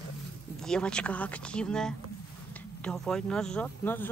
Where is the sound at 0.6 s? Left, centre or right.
Centre.